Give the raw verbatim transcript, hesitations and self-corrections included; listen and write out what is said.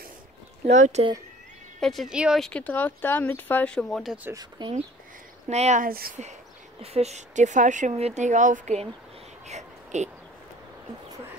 Leute, hättet ihr euch getraut, da mit Fallschirm runterzuspringen? Naja, es, der, Fisch, der Fallschirm wird nicht aufgehen. Ich,